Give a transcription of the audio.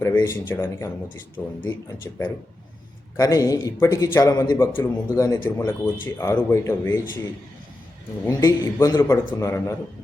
ప్రవేశించడానికి అనుమతిస్తోంది అని చెప్పారు. కానీ ఇప్పటికీ చాలామంది భక్తులు ముందుగానే తిరుమలకు వచ్చి ఆరు బయట వేచి ఉండి ఇబ్బందులు పడుతున్నారన్నారు.